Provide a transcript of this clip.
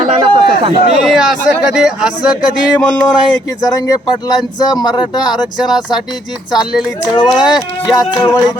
मी असं कधी म्हणलो नाही की जरांगे पाटलांचं मराठा आरक्षणासाठी जी चाललेली चळवळ आहे, या चळवळीत.